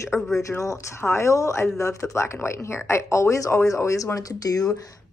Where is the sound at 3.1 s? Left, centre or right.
Left.